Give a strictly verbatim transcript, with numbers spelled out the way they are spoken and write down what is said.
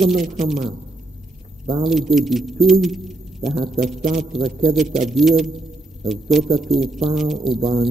המלחמה באה לידי ביטוי בהטסת רכבת אוויר אל שדות התעופה.